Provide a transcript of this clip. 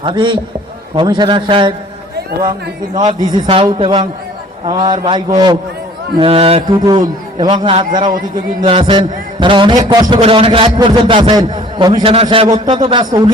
আমি কমিশনার সাহেব এবং DC north, DC south এবং আমার ভাইপো টুটুল এবং আর যারা অতিথিবৃন্দ আছেন, তারা অনেক কষ্ট করে অনেক রাত পর্যন্ত আছেন। কমিশনার সাহেব অত্যন্ত ব্যস্ত, উনি।